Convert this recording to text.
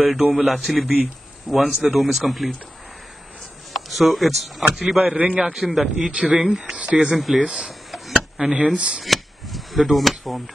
Dome will actually be once the dome is complete. So it's actually by ring action that each ring stays in place, and hence the dome is formed.